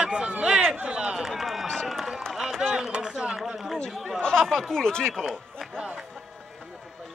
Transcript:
Smettila! Madonna santa, Ma vaffanculo, Cipro!